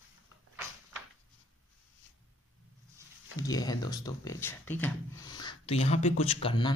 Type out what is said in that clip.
ये है दोस्तों पेज, ठीक है। तो यहाँ पे कुछ करना।